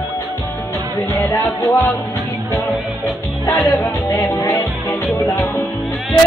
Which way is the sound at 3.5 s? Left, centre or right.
Left.